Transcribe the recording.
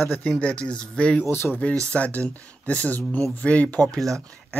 Another thing that is also very sudden, this is very popular.